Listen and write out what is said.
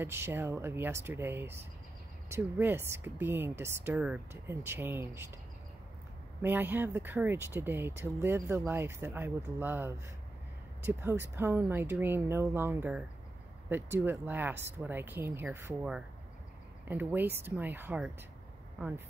Shell of yesterdays, to risk being disturbed and changed. May I have the courage today to live the life that I would love, to postpone my dream no longer, but do at last what I came here for, and waste my heart on